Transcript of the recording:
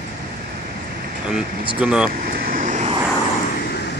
And it's gonna.